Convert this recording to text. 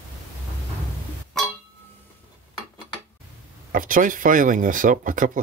I've tried filing this up a couple